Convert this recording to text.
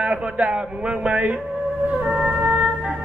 เขาด่ามึงบ้างไหม